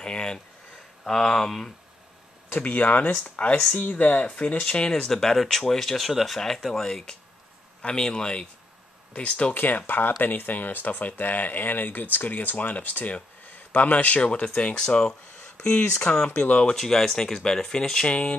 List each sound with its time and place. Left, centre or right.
0.0 s speech: centre
2.6 s speech: left
5.1 s speech: centre; by 9.5 s left
9.5 s speech: left; by 16.0 s centre
16.4 s speech: left
16.7 s speech: centre